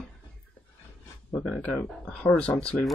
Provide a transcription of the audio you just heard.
We're going to go horizontally.